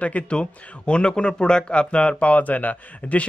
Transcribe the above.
কিন্তু অন্য কোনো প্রোডাক্ট আপনার পাওয়া যায় না। দেশে।